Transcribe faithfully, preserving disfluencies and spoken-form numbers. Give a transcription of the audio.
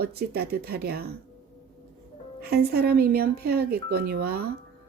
어찌 따뜻하랴. 한 사람이면 패하겠거니와.